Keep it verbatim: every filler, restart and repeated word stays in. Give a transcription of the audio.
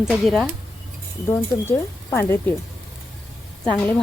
चमचा जिरा, दोन चमचे पांढरे तीळ चांगले.